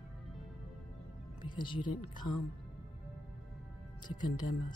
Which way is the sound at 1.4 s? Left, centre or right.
Centre.